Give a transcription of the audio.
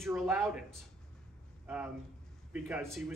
Allowed it because he was.